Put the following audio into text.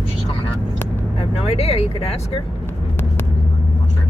She's coming here. I have no idea. You could ask her.